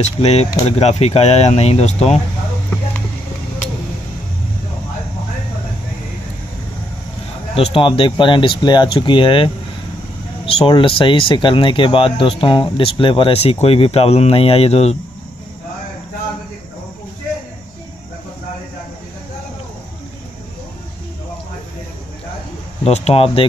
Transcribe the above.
Display पर graphic आया या नहीं। दोस्तों आप देख पा रहे हैं डिस्प्ले आ चुकी है। सोल्ड सही से करने के बाद दोस्तों डिस्प्ले पर ऐसी कोई भी प्रॉब्लम नहीं आई है। दोस्तों आप देख।